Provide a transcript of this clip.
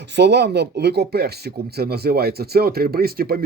Соланум ликоперсикум це називається. Це от ребристі помідори.